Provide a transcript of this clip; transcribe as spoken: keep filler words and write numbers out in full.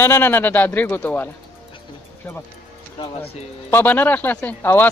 نه نه نه، دا درې ګوتو والا. په به نه راخلاصې اواز.